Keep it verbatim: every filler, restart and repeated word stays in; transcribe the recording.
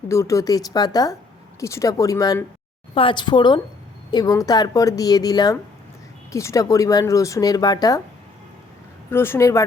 দুটো তেজপাতা, কিছুটা পরিমাণ পাঁচ ফোড়ন এবং তারপর দিয়ে দিলাম কিছুটা পরিমাণ রসুনের বাটা। রসুনের বাটা।